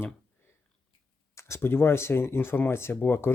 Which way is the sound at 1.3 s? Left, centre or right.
Left.